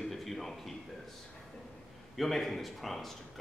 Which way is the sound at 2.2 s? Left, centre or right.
Centre.